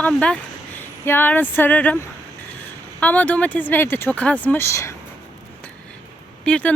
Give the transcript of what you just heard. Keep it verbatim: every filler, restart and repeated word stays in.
Ben yarın sararım. Ama domates evde çok azmış. Bir de